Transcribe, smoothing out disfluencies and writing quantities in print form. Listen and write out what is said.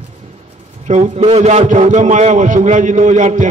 2014 में आया, वसुंधरा जी 2013।